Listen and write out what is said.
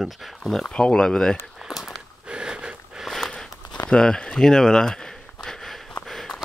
On that pole over there. So you never know.